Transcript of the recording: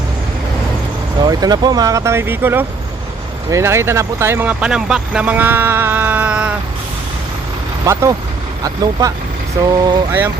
So ito na po mga katangay Bicol, oh. May nakita na po tayo mga panambak na mga bato at lupa. So ayan.